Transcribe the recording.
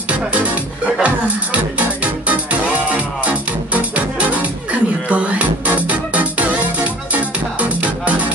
Come here, boy.